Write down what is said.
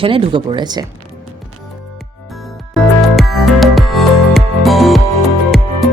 ঢুকে পড়েছে।